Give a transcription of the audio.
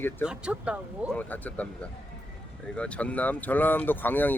겠죠? 다쳤다고? 다쳤답니다. 여기가 전남도 광양.